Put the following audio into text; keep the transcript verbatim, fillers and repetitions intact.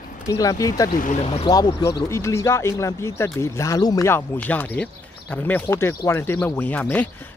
အင်္ဂလန်ပရိသတ်တွေကိုလည်းမသွားဖို့ပြောသလိုအီတလီကအင်္ဂလန်ပရိသတ်တွေလာလို့မရမို့ရတယ်။ဒါပေမဲ့ hotel quarantine မှာဝင်ရမယ်။